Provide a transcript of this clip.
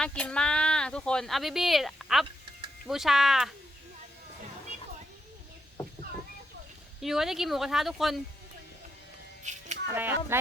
น่ากินมากทุกคนอาบิบี้อัพ บูชา อยู่ก็จะกินหมูกระทะทุกคน อะไรอะ